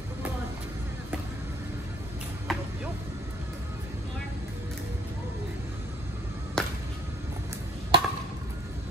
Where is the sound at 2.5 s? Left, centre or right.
Centre.